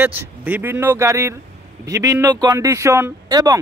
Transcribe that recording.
বিভিন্ন গাড়ির বিভিন্ন কন্ডিশন এবং।